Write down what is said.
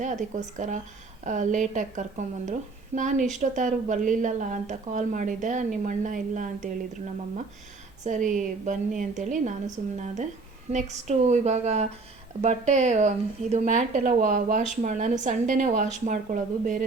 ಅದಕ್ಕೋಸ್ಕರ ಲೇಟಾಗಿ ಕರ್ಕೊಂಬಂದರು. ನಾನು ಇಷ್ಟೊತ್ತಾದ್ರು ಬರಲಿಲ್ಲಲ್ಲ ಅಂತ ಕಾಲ್ ಮಾಡಿದ್ದೆ, ನಿಮ್ಮ ಅಣ್ಣ ಇಲ್ಲ ಅಂತ ಹೇಳಿದರು ನಮ್ಮಮ್ಮ. ಸರಿ ಬನ್ನಿ ಅಂತೇಳಿ ನಾನು ಸುಮ್ಮನಾದೆ. ನೆಕ್ಸ್ಟು ಇವಾಗ ಬಟ್ಟೆ ಇದು ಮ್ಯಾಟೆಲ್ಲ ವಾಶ್ ಮಾಡಿ, ನಾನು ಸಂಡೇನೇ ವಾಶ್ ಮಾಡ್ಕೊಳ್ಳೋದು, ಬೇರೆ.